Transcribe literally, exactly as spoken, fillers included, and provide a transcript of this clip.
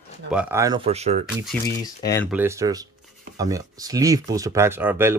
No. But I know for sure E T Bs and blisters, I mean, sleeve booster packs are available.